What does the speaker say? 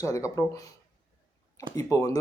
அதுக்கப்புறம் இப்போ வந்து.